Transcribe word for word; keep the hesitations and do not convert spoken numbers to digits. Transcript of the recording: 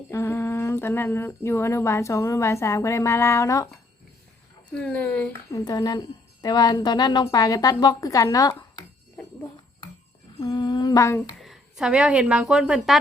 อืมตอนนั้นอยู่อนุบาลสองอนุบาลสามก็ได้มาลาวเนาะ เลย ตอนนั้น แต่ว่าตอนนั้นน้องปลาก็ตัดบล็อกคือกันเนาะ ตัดบอก อืมบางชาวเวลเห็นบางคนเพิ่นตัด